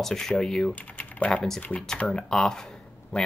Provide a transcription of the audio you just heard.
Also show you what happens if we turn off.